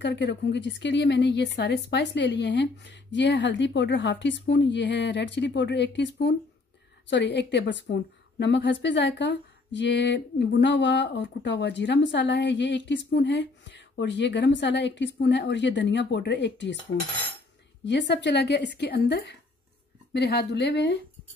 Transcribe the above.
करके रखूँगी, जिसके लिए मैंने ये सारे स्पाइस ले लिए हैं। ये है हल्दी powder half teaspoon, ये है red chilli powder 1 teaspoon, sorry 1 tablespoon, नमक हस्बे जायका, ये भुना हुआ और कुटा हुआ जीरा मसाला है ये 1 टीस्पून है, और ये गरम मसाला 1 टीस्पून है, और ये धनिया पाउडर 1 टीस्पून। ये सब चला गया इसके अंदर। मेरे हाथ धुले हुए हैं।